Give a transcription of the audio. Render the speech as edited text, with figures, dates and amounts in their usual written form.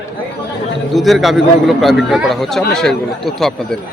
দুধের গাভী গরুগুলো প্রায় বিক্রয় করা হচ্ছে, আমরা সেইগুলো তথ্য আপনাদের।